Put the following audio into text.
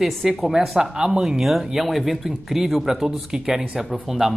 GTC começa amanhã e é um evento incrível para todos que querem se aprofundar.